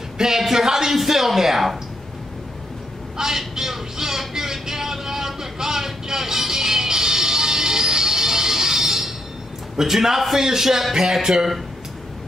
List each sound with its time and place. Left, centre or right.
0.2 s speech: centre
3.2 s vehicle: centre
9.8 s speech: centre